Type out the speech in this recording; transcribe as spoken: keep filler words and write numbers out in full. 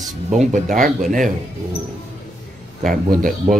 Bomba d'água, né? O